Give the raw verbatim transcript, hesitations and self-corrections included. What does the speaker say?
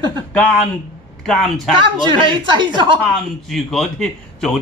監監察監住你製作，監住嗰啲做。